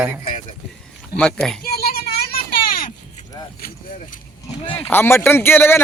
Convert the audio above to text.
मग काय? हा, मटण केलं का?